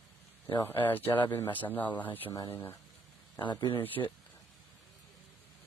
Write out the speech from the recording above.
Yox, əgər gələ bilməsəm də Allahın köməyi ilə. Yəni bilin ki,